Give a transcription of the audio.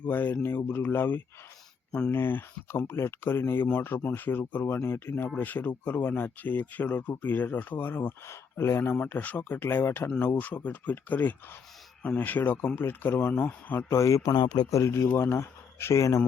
વાયરને એવું બધું લાવી અને કમ્પ્લીટ કરીને એ મોટર પણ શરૂ કરવાની હતી ને આપણે શરૂ કરવાના જ છે. એક છેડો તૂટી જતો હતો વારંવાર, એટલે એના માટે સોકેટ લાવ્યા હતા, નવું સોકેટ ફિટ કરી અને છેડો કમ્પ્લીટ કરવાનો હતો, એ પણ આપણે કરી દેવાના છે. અને.